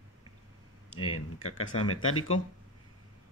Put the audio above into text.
En carcasa metálico.